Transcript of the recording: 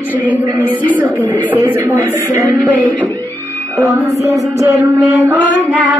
Жүрегіме сүй сол кезде сезім ой сөнбейді. Оның сезімдерімен ойнап.